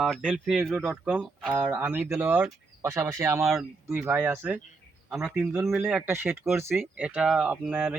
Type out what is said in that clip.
delphiagro.com। আর আমি দেলোয়ার, পাশাপাশি আমার দুই ভাই আছে, আমরা তিনজন মিলে একটা সেট করছি। এটা আপনার